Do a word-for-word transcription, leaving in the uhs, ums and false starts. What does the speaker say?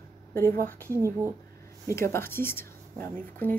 D'aller voir qui niveau make-up artiste. Voilà, mais vous connaissez.